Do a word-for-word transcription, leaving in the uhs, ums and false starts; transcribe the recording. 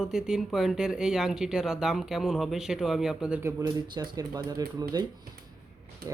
তিন পয়েন্টের এই আংটিটার দাম কেমন হবে সেটাও আমি আপনাদেরকে বলে দিচ্ছি আজকের বাজার রেট অনুযায়ী।